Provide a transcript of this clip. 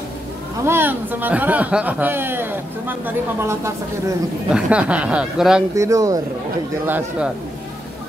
Aman sementara. Oke. Cuman tadi pabalatak sakedeung. Kurang tidur, jelas, Pak.